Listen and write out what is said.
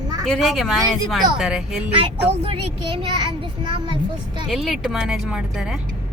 ಇವ್ರು ಹೇಗೆ ಮ್ಯಾನೇಜ್ ಮಾಡ್ತಾರೆ? ಎಲ್ಲಿ I already came here and this is not my first time. ಎಲ್ಲಿಟ್ಟು manage ಮಾಡ್ತಾರೆ?